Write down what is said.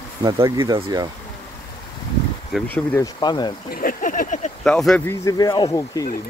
Na, dann geht das ja. Das ist schon wieder spannend. Da auf der Wiese wäre auch okay.